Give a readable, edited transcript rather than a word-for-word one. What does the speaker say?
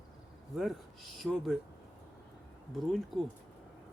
Вверх, щоби бруньку.